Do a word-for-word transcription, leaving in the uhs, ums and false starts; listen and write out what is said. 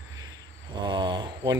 Uh, one.